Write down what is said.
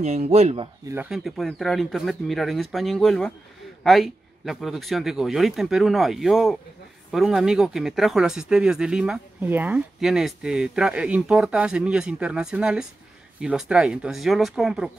En Huelva, y la gente puede entrar al internet y mirar en España, en Huelva, hay la producción de goji. Ahorita en Perú no hay. Yo, por un amigo que me trajo las estevias de Lima, tiene importa semillas internacionales y los trae. Entonces yo los compro.